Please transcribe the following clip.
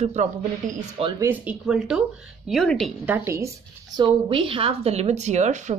Probability is always equal to unity. That is, so we have the limits here from